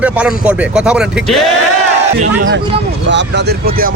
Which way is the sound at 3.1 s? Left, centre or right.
Right.